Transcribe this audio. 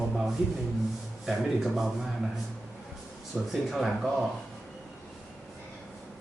เบาๆนิดนึงแต่ไม่ถึงกับเบามากนะฮะ ส่วนเส้นข้างหลังก็